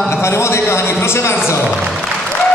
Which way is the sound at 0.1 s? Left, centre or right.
Left.